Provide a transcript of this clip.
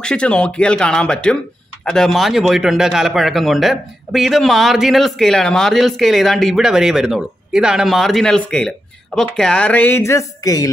സൂക്ഷിച്ച് നോക്കിയാൽ കാണാൻ പറ്റും, അത് മാഞ്ഞു പോയിട്ടുണ്ട് കാലപ്പഴക്കം കൊണ്ട്. അപ്പോൾ ഇത് മാർജിനൽ സ്കെയിലാണ്. മാർജിനൽ സ്കെയിൽ ഏതാണ്ട് ഇവിടെ വരെ വരുന്നുള്ളൂ. ഇതാണ് മാർജിനൽ സ്കെയിൽ. അപ്പോൾ കാരേജ് സ്കെയിൽ.